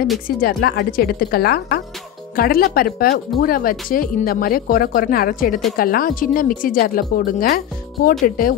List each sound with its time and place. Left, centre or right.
0.4 s speech: left